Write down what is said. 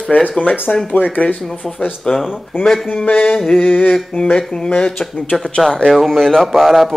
Festa. Como é que sai pro recreio se não for festando? Comer, comer, comer, comer, tchac, tchac, tchac. É o melhor para.